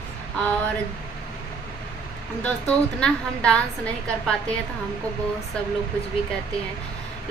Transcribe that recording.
और दोस्तों उतना हम डांस नहीं कर पाते हैं तो हमको बहुत सब लोग कुछ भी कहते हैं।